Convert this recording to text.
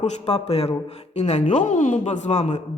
Паперу. І на ньому ми з вами.